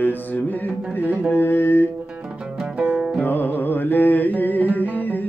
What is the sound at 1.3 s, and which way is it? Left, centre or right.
Mantra, left.